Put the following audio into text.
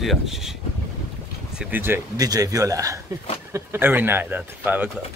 Ja, shishi. Si DJ, DJ Viola. Every night at 5 o'clock.